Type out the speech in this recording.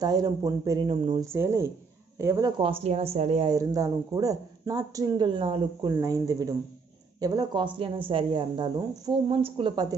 தாயிரம் பொன் பெறினும் நூல் சேலை, எவ்வளோ காஸ்ட்லியான சேலையாக இருந்தாலும் கூட நாற்றிங்கள் நாளுக்குள் நைந்து விடும். எவ்வளோ காஸ்ட்லியான சேரீயாக இருந்தாலும் 4 மந்த்ஸ்க்குள்ளே.